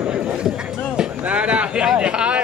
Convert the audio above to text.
Nada.